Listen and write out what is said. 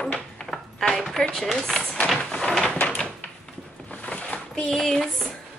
I purchased these.